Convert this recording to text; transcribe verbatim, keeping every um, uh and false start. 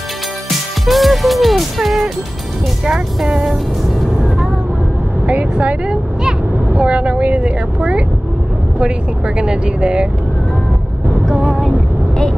Woohoo! Hey, Jackson. Hello, Mom. Are you excited? Yeah. We're on our way to the airport. What do you think we're gonna do there? Uh, go on a